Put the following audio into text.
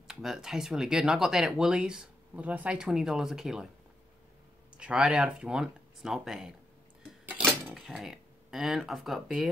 But it tastes really good. And I got that at Woollies. What did I say? $20 a kilo. Try it out if you want. It's not bad. Okay. And I've got beer.